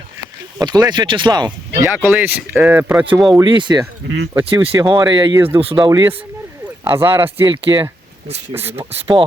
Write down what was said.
От колись, В'ячеслав, я колись працював у лісі, оці всі гори я їздив сюди в ліс, а зараз тільки.